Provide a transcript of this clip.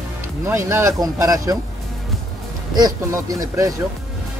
No hay nada comparación. Esto no tiene precio.